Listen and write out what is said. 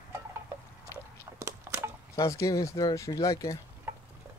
Thanksgiving there, she like it.